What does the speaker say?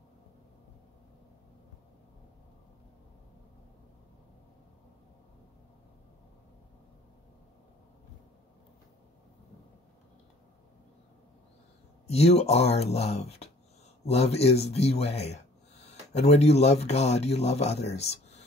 You are loved. Love is the way. And when you love God, you love others.